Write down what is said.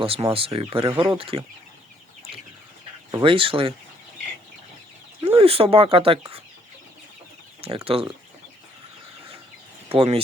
Пластмасові перегородки. Вийшли. Ну і собака так, як то помість.